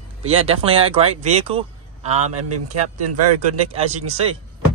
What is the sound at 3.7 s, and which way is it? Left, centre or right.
Speech, centre.